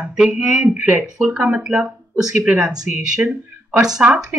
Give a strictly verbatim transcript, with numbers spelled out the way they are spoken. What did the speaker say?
जानते हैं ड्रेडफुल का मतलब, उसकी प्रोनाउंसिएशन और साथ में।